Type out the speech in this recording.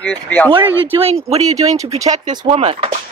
What are you doing? What are you doing to protect this woman?